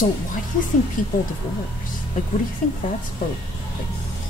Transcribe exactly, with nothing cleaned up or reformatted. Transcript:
So why do you think people divorce? Like, what do you think that's about? Like,